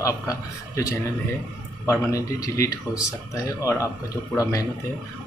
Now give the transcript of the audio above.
आपका जो चैनल है परमानेंटली डिलीट हो सकता है और आपका जो पूरा मेहनत है।